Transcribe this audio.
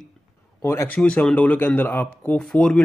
और XUV 700 के अंदर आपको 4 व्हील।